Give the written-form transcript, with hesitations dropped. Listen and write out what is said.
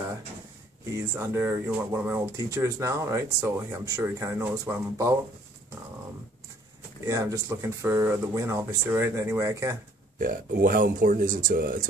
He's under, you know, one of my old teachers now, right? So I'm sure he kind of knows what I'm about. Yeah, I'm just looking for the win, obviously, right? Any way I can. Yeah. Well, how important is it to